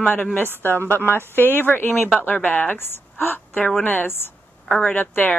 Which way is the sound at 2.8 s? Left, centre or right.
Left.